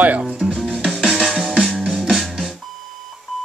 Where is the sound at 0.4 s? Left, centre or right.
Centre.